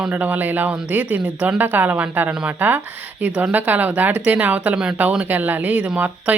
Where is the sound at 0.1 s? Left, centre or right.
Right.